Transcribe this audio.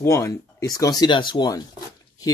One is considered as one.